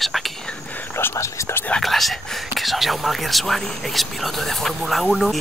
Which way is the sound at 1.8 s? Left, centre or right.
Centre.